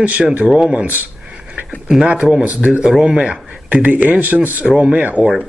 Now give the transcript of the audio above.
Ancient Romans, not Romans, the Rome, did the ancient Rome or